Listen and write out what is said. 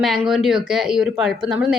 മാംഗോന്റെയും ഒക്കെ ഈ ഒരു പൾപ്പ് നമ്മൾ